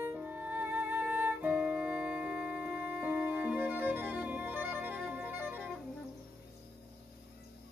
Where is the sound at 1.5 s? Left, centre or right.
Centre; by 4.9 s right.